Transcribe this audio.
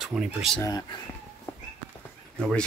20%. Nobody's